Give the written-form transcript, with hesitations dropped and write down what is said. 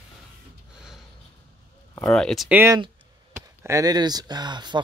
All right, it's in, and it is, fuck.